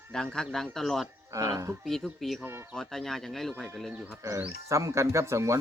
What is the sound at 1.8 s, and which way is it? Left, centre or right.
Speech, centre.